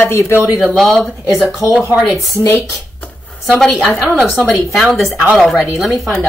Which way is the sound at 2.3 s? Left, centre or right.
Left.